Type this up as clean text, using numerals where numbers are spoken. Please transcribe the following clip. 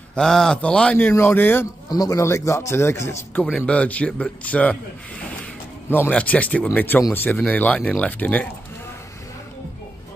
The lightning rod here. I'm not going to lick that today because it's covered in bird shit, but normally I test it with my tongue to see if there's any lightning left in it.